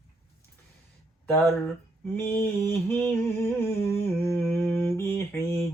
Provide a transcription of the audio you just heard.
তারমিহিম।